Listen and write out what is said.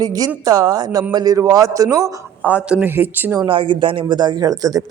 ಗಿಂತ ನಮ್ಮಲ್ಲಿರುವ ಆತನು ಹೆಚ್ಚಿನವನಾಗಿದ್ದಾನೆ ಎಂಬುದಾಗಿ ಹೇಳ್ತದೆ.